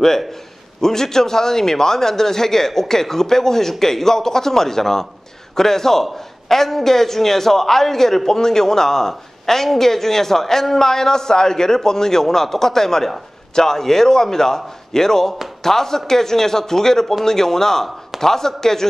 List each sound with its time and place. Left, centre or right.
0.7 s a man's voice: centre